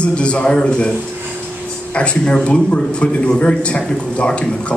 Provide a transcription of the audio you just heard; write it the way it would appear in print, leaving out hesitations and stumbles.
A desire that actually Mayor Bloomberg put into a very technical document called